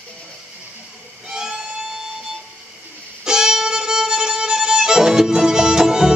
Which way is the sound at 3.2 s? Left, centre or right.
Centre.